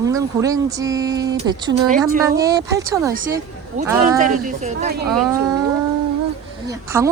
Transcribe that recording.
강릉 고랭지 배추는 한 망에 8,000원씩? 5,000원짜리도 있어요. 따봉 배추. 아, 강원.